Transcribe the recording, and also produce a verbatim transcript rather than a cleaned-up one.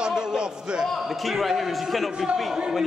Under off there. The key right here is you cannot be beat when